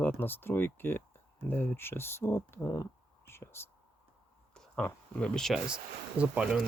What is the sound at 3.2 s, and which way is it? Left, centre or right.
Whispering, left.